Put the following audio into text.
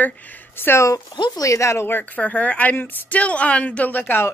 So hopefully that'll work for her. I'm still on the lookout.